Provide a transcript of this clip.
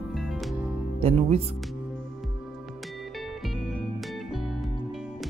Then whisk.